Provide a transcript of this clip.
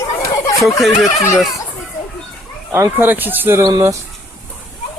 Çok heybetliler. Ankara keçileri onlar.